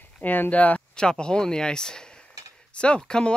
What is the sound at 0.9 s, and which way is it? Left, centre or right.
Speech, centre.